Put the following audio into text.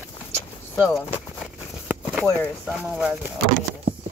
So, Aquarius, Sun, Moon, Rising, or Venus.